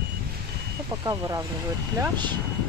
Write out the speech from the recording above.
Но пока выравнивают пляж.